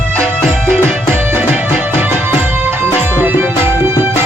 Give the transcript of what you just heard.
તો મિત્રો, આપણે.